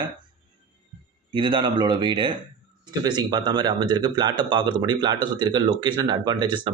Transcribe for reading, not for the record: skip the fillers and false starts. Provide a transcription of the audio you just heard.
இதுதான் நம்மளோட வீடு. ஈஸ்ட் ஃபேஸிங் பார்த்த மாதிரி அமைஞ்சிருக்கு. ஃப்ளாட்டை பார்க்கறது முன்னாடி ஃப்ளாட்டை சுற்றி இருக்க location and advantages.